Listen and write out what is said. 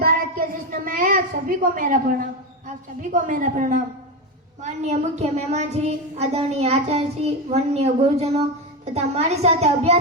भारत के जश्न में आप सभी को मेरा प्रणाम, आप सभी को मेरा प्रणाम। માનનીય મુખ્ય મહેમાન શ્રી, આદરણીય આચાર્ય શ્રી, વંદનીય ગુરુજનો તથા મારી સાથે અભ્યાસ.